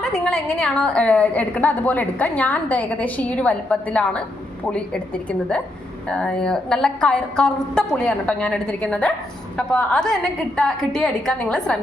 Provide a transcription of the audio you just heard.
നിങ്ങൾ എങ്ങനെയാണോ എടുക്കേണ്ടത് അതുപോലെ എടുക്കുക. ഞാൻ ഏകദേശം ഈ ഒരു വലുപ്പത്തിലാണ് പുളി എടുത്തിരിക്കുന്നത്. നല്ല കറുത്ത പുളിയാണ് കേട്ടോ ഞാൻ എടുത്തിരിക്കുന്നത്. അപ്പോൾ അത് തന്നെ കിട്ടിയ എടുക്കാൻ നിങ്ങൾ.